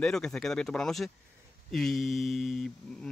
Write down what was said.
Que se queda abierto por la noche. Y